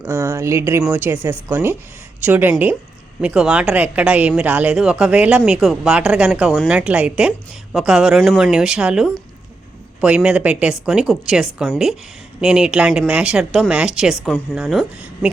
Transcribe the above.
Lid remove చేసేసుకొని చూడండి, మీకు వాటర్ ఎక్కడా ఏమి రాలేదు. ఒకవేళ మీకు వాటర్ కనుక ఉన్నట్లయితే ఒక 2-3 నిమిషాలు పొయ్యి మీద పెట్టేసుకొని కుక్ చేసుకోండి. నేను ఇట్లాంటి మ్యాషర్తో మ్యాష్ చేసుకుంటున్నాను. మీకు.